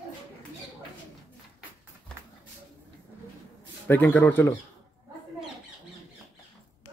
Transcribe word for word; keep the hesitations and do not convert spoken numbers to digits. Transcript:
Packing करो चलो।